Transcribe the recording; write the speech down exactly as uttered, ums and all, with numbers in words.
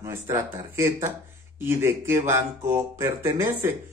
nuestra tarjeta y de qué banco pertenece.